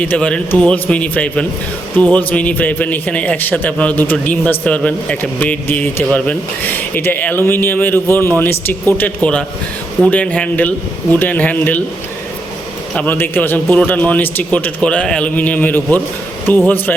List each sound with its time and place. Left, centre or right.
0.0 s speech: centre; by 9.0 s left
9.0 s speech: centre
13.1 s speech: left
14.8 s speech: centre